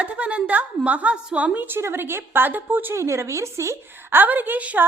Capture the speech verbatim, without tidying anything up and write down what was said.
ಮಾಧವಾನಂದ ಮಹಾಸ್ವಾಮೀಜಿರವರಿಗೆ ಪಾದಪೂಜೆ ನೆರವೇರಿಸಿ ಅವರಿಗೆ.